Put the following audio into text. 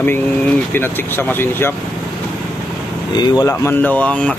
Kaming pinacheck sa machine shop. Eh, wala man daw ang.